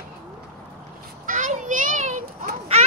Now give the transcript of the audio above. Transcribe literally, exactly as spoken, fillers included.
I win.